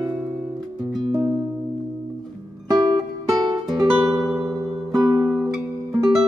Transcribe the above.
(no speech)